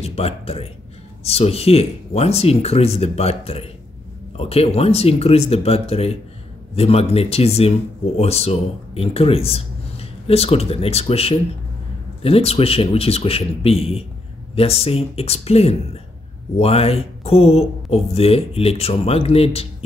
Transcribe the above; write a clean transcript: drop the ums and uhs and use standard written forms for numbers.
Battery. So here, once you increase the battery, okay, once you increase the battery, the magnetism will also increase. Let's go to the next question. The next question, which is question B, they are saying explain why core of the electromagnet.